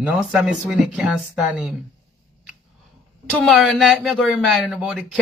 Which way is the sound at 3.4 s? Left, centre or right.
Centre.